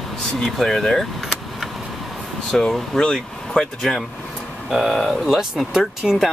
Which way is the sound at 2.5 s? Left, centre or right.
Centre.